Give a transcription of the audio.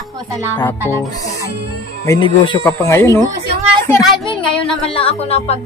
Ako, salamat Tapos, talaga, Sir Alvin. May negosyo ka pa ngayon, no? Negosyo nga, Sir Alvin. Ngayon naman lang ako napag